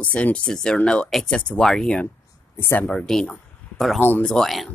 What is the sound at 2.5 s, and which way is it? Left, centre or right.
Speech, left.